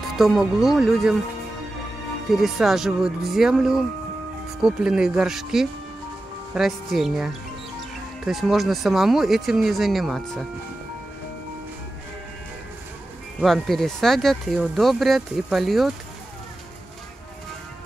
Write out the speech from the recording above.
В том углу людям пересаживают в землю, в купленные горшки растения. То есть можно самому этим не заниматься. Вам пересадят и удобрят, и польют.